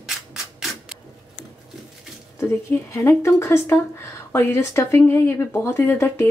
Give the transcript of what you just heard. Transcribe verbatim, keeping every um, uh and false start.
तो देखिए है ना एकदम खस्ता, और ये जो स्टफिंग है ये भी बहुत ही ज़्यादा टेस्टी।